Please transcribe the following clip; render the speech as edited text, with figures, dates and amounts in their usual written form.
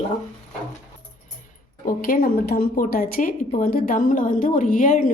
Okay, நம்ம தம் போட்டாச்சு. இப்போ வந்து தம்மில் வந்து ஒரு 7